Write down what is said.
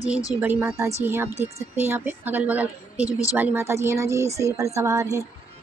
जी बड़ी माता जी है। आप देख सकते हैं यहाँ पे अगल-बगल ये जो बीच वाली माता जी है ना जी, शेर पर सवार है।